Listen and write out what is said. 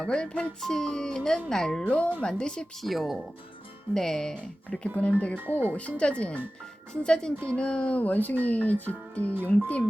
펼치는 날로 만드십시오. 네, 그렇게 보내면 되겠고, 신자진 띠는 원숭이 쥐띠 용띠.